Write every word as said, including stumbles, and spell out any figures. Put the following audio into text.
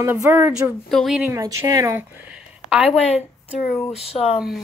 On the verge of deleting my channel, I went through some.